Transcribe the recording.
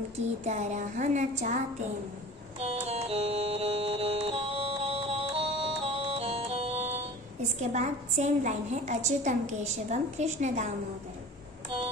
की तरह नचाते नहीं। इसके बाद सेम लाइन है अच्युतम केशवम कृष्ण दामोदरम।